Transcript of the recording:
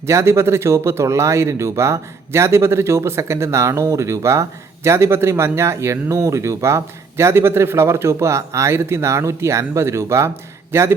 ജാതിപത്രി ചുവപ്പ് 900 രൂപ. ജാതിപത്രി ചുവപ്പ് സെക്കൻഡ് 400 രൂപ. ജാതിപത്രി മഞ്ഞ 800 രൂപ. ജാതിപത്രി ഫ്ലവർ ചുവപ്പ് 1450 രൂപ. ജാതി.